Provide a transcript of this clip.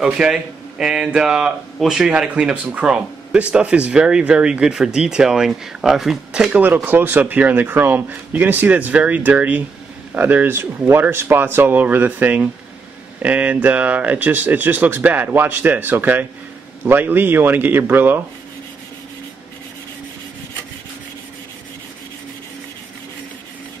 Okay, and we'll show you how to clean up some chrome. This stuff is very, very good for detailing. If we take a little close-up here on the chrome, you're going to see that's very dirty. There's water spots all over the thing, and it just looks bad. Watch this, okay? Lightly, you want to get your Brillo.